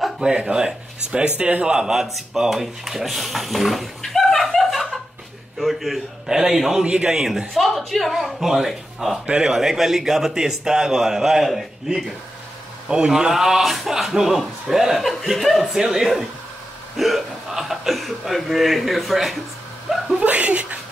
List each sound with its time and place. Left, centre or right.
0.2 s speech: right; by 5.9 s centre
6.2 s a man's voice: centre
7.5 s speech: centre
9.2 s speech: right
9.5 s a man's voice: centre
13.3 s a man's voice: centre
15.6 s a man's voice: centre
16.9 s hiccup: centre
18.8 s speech: centre
19.9 s a sound: centre
20.2 s a sound: right